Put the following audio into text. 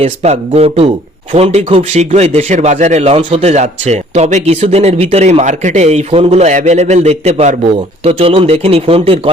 Spark গো 2। ফোনটি খুব শীঘ্রই দেশের বাজারে লঞ্চ হতে যাচ্ছে। তবে কিছুদিনের ভিতরেই মার্কেটে এই ফোনগুলো অ্যাভেলেবেল দেখতে পারবো। তো চলুন দেখিনি ফোনটির।